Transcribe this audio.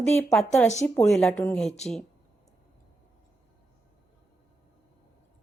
अगदी पातळ अशी पोळी लाटून घ्यायची.